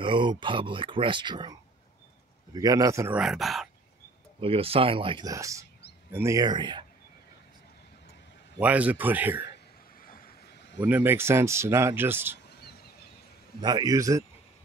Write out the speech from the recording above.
No public restroom. If you got nothing to write about, look at a sign like this in the area. Why is it put here? Wouldn't it make sense to not just not use it?